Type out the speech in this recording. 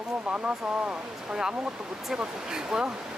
너무 많아서 저희 아무것도 못 찍었고요.